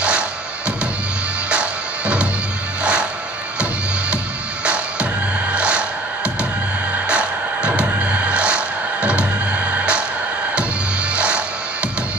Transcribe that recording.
(no speech)